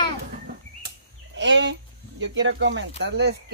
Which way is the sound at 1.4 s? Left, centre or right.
Right.